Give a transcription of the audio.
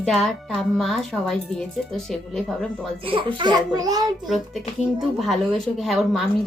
দিদা, ঠাম্মা সবাই দিয়েছে, তো সেগুলোই ভাবলাম তোমাদের সাথে একটু শেয়ার করি। প্রত্যেকে কিন্তু ভালোবেসে, হ্যাঁ ওর মামি।